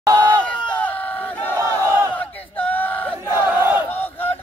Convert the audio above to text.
Pakistan!